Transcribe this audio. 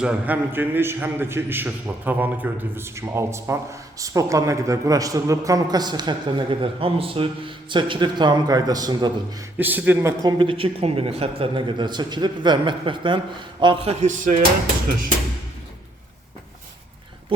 Həm geniş, həm də ki işıqlı. Tavanı gördüyünüz kimi alçıpan, spotlar nə qədər quraşdırılıb, kommunikasiya xəttlərinə qədər hamısı çəkilib tam qaydasındadır. İsidilmə kombidir ki, kombinin xəttlərinə qədər çəkilib və mətbəxdən arxa hissəyə çıxış. Bu